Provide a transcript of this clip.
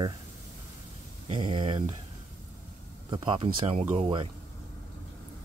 And the popping sound will go away.